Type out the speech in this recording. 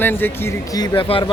যে কি কি ব্যাপার।